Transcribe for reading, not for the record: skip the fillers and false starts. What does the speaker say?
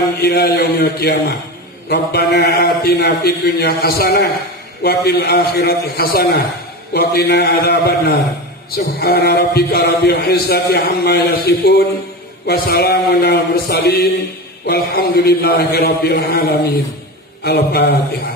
Ila yaumil qiyamah. Rabbana atina fid dunya hasanah wa fil akhirati hasanah wa qina adzabannar. Subhana rabbika rabbil izzati amma yasifun wa salamun alal mursalin walhamdulillahi rabbil alamin. Al-Fatihah.